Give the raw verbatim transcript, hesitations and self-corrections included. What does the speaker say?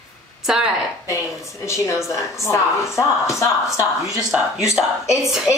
It's all right. Things, and she knows that. Stop. Stop, stop, stop. You just stop. You stop. It's,